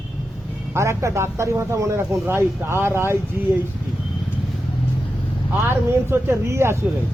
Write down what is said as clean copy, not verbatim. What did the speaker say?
আর একটা ডাক্তারি ভাষা মনে রাখুন, right, RIGHT। R means হচ্ছে রিঅ্যাসুরেন্স।